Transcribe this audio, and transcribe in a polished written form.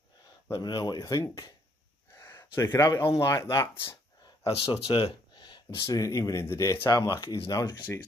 Let me know what you think. So you could have it on like that as sort of, even in the daytime like it is now. As you can see, it's